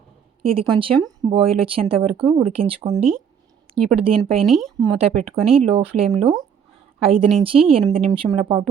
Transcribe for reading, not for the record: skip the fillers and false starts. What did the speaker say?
ఇది కొంచెం బాయిల్ వచ్చేంత వరకు ఉడికించుకోండి. ఇప్పుడు దీనిపైన మూత పెట్టుకొని లో ఫ్లేమ్లో 5 నుంచి 8 నిమిషంల పాటు.